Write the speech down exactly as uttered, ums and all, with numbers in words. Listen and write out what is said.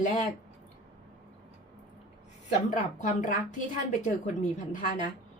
แรก สำหรับความรักที่ท่านไปเจอคนมีพันธะนะ